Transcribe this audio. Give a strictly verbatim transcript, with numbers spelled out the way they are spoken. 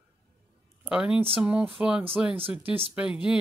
I need some more frog's legs with this baguette.